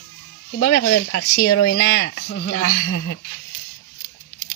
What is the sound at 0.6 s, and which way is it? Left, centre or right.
Speech, left.